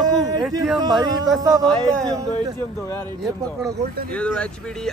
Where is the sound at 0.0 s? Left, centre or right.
Centre.